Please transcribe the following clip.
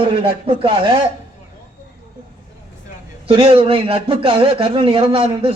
அவர்கள் நட்புக்காக, துரியோதனை நட்புக்காக கர்ணன் இறந்தான் என்று.